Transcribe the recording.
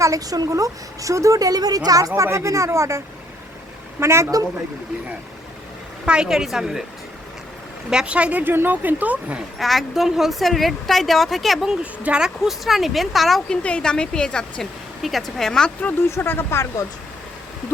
কালেকশনগুলো শুধু delivery charge পাঠাবেন আর অর্ডার, মানে একদম পাইকারি দামে। ব্যবসায়ীদের জন্যও কিন্তু একদম হোলসেল রেটটাই দেওয়া থাকে এবং যারা খুচরা নেবেন তারাও কিন্তু এই দামে পেয়ে যাচ্ছেন। ঠিক আছে ভাইয়া, মাত্র 200 টাকা পার গজ।